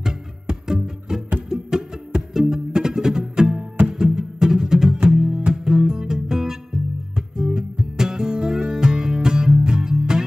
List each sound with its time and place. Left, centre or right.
0.0 s music: centre